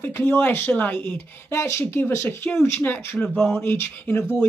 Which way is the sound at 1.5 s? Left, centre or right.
Left.